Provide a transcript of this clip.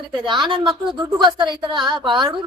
ಇದೆ. ಆ ನನ್ ಮಕ್ಕಳು ದುಡ್ಡುಗೋಸ್ಕರ ಈ ತರ ಬಡವ್ರ.